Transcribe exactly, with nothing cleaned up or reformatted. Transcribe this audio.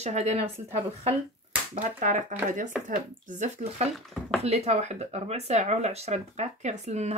هذه أنا غسلتها بالخل بهذه الطريقة هذه، غسلتها بزاف الخل وخليتها واحد ربع ساعة ولا عشرة دقائق. كيغسل.